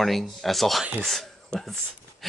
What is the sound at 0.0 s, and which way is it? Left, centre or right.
Speech, centre.